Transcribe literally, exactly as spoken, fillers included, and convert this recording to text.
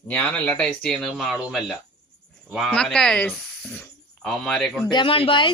ഞാനല്ല ടേസ്റ്റ് ചെയ്യുന്നത്, മാളുമല്ല, മക്കൾസ്. അവന്മാരെ കൊണ്ട്. Come on boys.